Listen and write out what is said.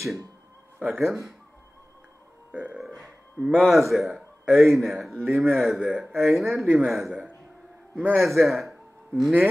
Bakın. Maze, eyne, limaze, eyne, limaze. Maze ne?